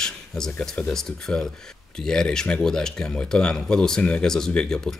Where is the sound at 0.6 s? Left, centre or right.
Centre.